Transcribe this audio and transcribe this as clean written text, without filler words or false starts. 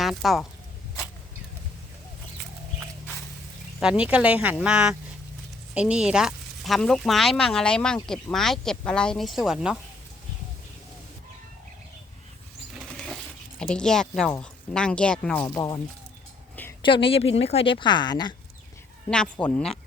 านต่อ ตอนนี้ก็เลยหันมา ไอ้นี่ละทำลูกไม้มั่งอะไรมั่งเก็บไม้เก็บอะไรในสวนเนาะ อันนี้แยกหน่อนั่งแยกหน่อบอน ช่วงนี้ยายพินไม่ค่อยได้ผ่านะ หน้าฝนนะ